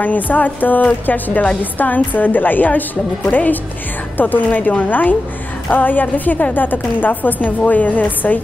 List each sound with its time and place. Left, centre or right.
0.0 s a woman's voice: left